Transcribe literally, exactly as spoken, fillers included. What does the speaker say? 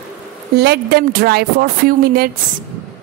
Let them dry for few minutes.